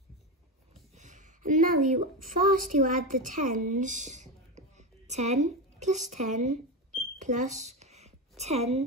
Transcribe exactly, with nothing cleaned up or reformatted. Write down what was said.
And now you first you add the tens. ten plus ten plus ten.